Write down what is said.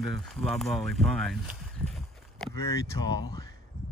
Of loblolly pine, very tall.